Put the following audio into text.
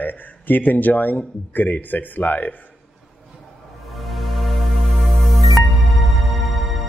Keep enjoying great sex life.